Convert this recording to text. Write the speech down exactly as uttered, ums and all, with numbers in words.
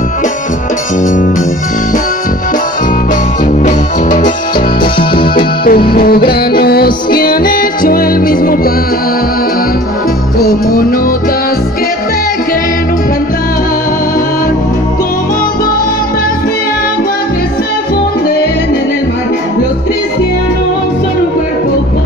Como granos que han hecho el mismo pan, como notas que tejen un cantar, como gotas de agua que se funden en el mar, los cristianos son un cuerpo.